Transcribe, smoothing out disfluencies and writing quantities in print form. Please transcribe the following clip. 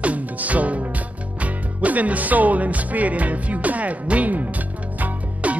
In the soul, within the soul and spirit, and if you had wings, you